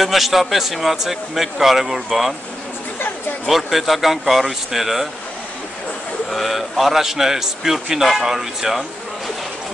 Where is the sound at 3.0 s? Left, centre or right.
Left.